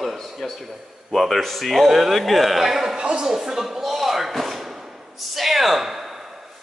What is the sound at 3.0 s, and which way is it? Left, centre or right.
Speech, right.